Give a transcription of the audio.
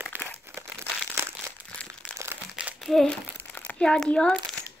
Adiós.